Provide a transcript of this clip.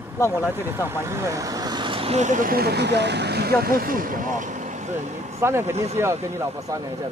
让我来这里上班，因为这个工作比较特殊一点啊。是你商量肯定是要跟你老婆商量一下的。